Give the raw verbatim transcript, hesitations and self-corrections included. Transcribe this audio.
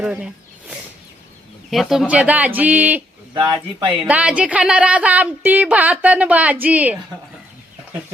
हे तुमचे दाजी. दाजी पाहिजे. दाजी खाणार आज आमटी, भात आणि भाजी.